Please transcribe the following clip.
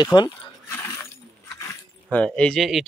দেখুন, হ্যাঁ, এই যে।